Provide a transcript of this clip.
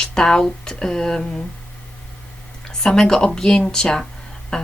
Kształt samego objęcia.